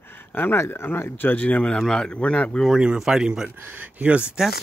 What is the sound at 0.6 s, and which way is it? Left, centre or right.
Speech, left.